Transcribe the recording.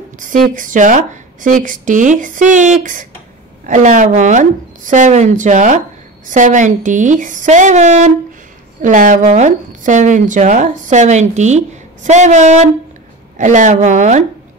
6 ja 66. 11 7 ja 77. 11 7 ja 77. 11.